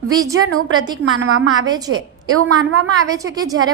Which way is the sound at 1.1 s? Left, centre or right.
Right.